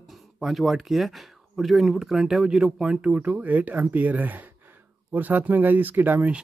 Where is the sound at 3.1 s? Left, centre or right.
Right.